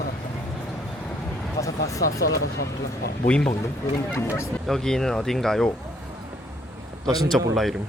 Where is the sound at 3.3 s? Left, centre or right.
Centre.